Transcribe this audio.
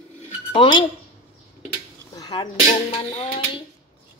Point. Mahagbong man oy.